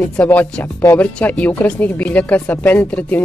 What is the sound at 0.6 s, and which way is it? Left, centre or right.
Speech, left.